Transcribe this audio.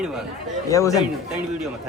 એવું છે ને? ત્રણ વિડીયોમાં.